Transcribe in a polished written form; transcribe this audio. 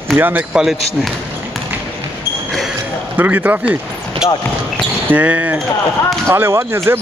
Janek Paleczny. Drugi trafi? Tak. Nie, ale ładnie zebrał.